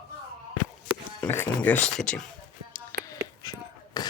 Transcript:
Bakın göstereyim. Şöyle.